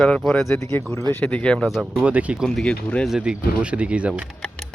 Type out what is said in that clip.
করার পরে যেদিকে ঘুরবে সেদিকে আমরা যাবো। দেখি কোন দিকে ঘুরে, যেদিকে ঘুরবো সেদিকেই যাব।